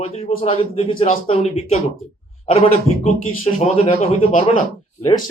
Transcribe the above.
35 বছর আগে তো দেখেছি রাস্তায় উনি ভিক্ষা করতে। আরে বেটা, ভিক্ষুক কি সে সমাজের নেতা হইতে পারবে না? লেটস.